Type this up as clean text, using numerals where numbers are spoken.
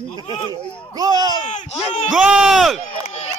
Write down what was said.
Goal! Goal!